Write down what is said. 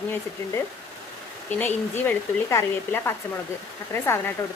വെച്ചിട്ടുണ്ട്. പിന്നെ ഇഞ്ചി, വെളുത്തുള്ളി, കറിവേപ്പില, പച്ചമുളക്, അത്രയും സാധനമായിട്ട്.